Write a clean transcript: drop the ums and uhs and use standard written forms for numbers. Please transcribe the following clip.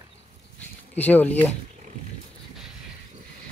किसे हो लिए।